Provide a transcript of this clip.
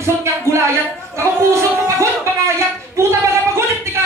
Son nga Gulayat, kakukusog mo pagod, bangayat, puta baga pagod.